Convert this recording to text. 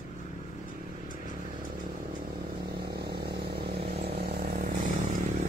(no speech)